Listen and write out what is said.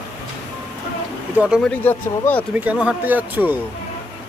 কিন্তু অটোমেটিক যাচ্ছে বাবা, তুমি কেন হাঁটতে যাচ্ছ?